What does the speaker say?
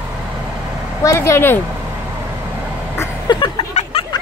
What is your name?